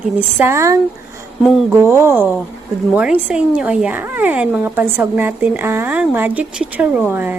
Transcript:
Ginisang munggo. Good morning sa inyo. Ayan, mga pansahog natin ang magic chicharon.